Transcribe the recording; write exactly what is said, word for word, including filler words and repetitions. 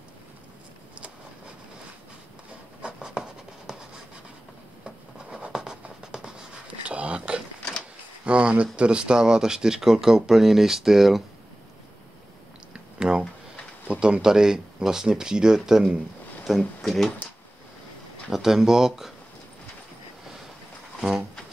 Tak. No, hned to dostává ta čtyřkolka úplně jiný styl. No. Potom tady vlastně přijde ten, ten kryt na ten bok. No.